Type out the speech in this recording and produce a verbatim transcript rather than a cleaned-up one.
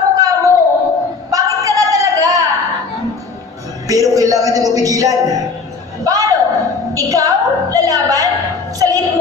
Mukha mo. Pangit ka na talaga. Pero kailangan niya mapigilan. Paano? Ikaw? Lalaban? Sa liit mo?